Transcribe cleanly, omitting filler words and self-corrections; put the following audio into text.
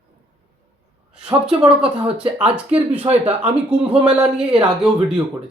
সবচেয়ে বড় কথা হচ্ছে আজকের বিষয়টা, আমি কুম্ভ মেলা নিয়ে এর আগেও ভিডিও করেছি।